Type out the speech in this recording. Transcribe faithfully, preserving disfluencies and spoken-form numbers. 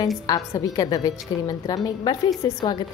Friends, आप सभी का the veg curry मंत्रा में एक बार फिर से स्वागत।